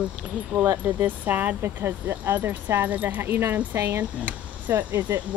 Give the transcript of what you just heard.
Equal up to this side because the other side of the house, you know what I'm saying? Yeah. So is it